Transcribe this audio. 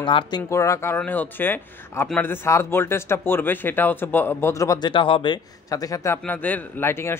Earthing করার কারণে হচ্ছে আপনার যে সার্জ ভোল্টেজটা পড়বে সেটা হচ্ছে বজ্রপাত যেটা হবে, সাথে সাথে আপনাদের লাইটিংয়ের।